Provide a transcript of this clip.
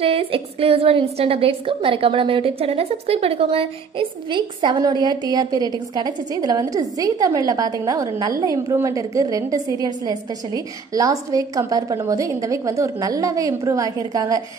Exclusive and instant அப்டேட்ஸ்க்கு மறக்காம நம்ம YouTube சேனலை சப்ஸ்கிரைப் பண்ணிக்கோங்க. Is week 7 உடைய டிஆர்பி ரேட்டிங்ஸ் கிடச்சிச்சு. இதில் வந்துட்டு ஜீ தமிழில் பார்த்தீங்கன்னா ஒரு நல்ல இம்ப்ரூவ்மெண்ட் இருக்குது. ரெண்டு சீரியல்ஸில் especially last week compare பண்ணும்போது இந்த வீக் வந்து ஒரு நல்லாவே இம்ப்ரூவ் ஆகியிருக்காங்க.